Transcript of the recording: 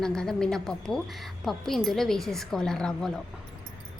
కదా మినపప్పు పప్పు ఇందులో వేసేసుకోవాలి రవ్వలో.